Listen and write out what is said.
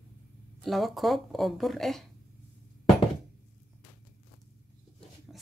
2 koob oo bur ah.